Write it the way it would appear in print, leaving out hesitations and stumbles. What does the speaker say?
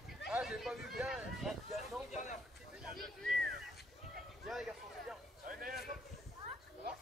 Ah, j'ai pas vu bien. Non, bien. Bien les garçons, c'est bien.